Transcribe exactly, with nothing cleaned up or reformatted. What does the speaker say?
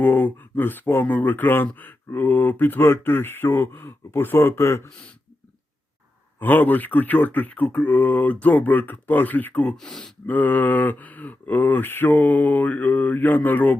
Не спамив екран. Е, Підтвердьте, що поставте галочку, чорточку, е, дзобик, пташечку, е, е, що е, я не роблю.